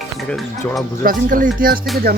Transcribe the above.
জোড়া বুঝে। প্রাচীনকালের ইতিহাস থেকে জানা।